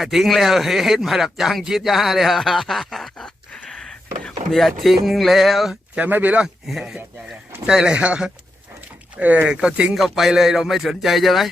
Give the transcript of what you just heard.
ทิ้งแล้วเห็นมารับจ้างฉีดยาเลย เมียทิ้งแล้ว ใช่ไหมพี่น้อง ใช่แล้ว เออเขาทิ้งเขาไปเลยเราไม่สนใจใช่ไหม?